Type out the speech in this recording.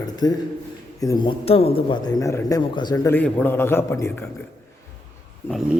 அடுத்து இது மொத்தம் வந்து பார்த்திங்கன்னா 2.75 சென்ட்லேயே இவ்வளோ அழகாக பண்ணியிருக்காங்க. நல்ல.